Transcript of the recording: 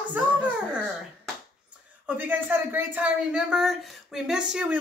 It's over. Hope you guys had a great time. Remember, we miss you. We